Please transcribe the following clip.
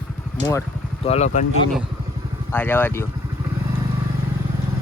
મોર. તો હાલો કન્ટિન્યુ, આ જવા દ્યો.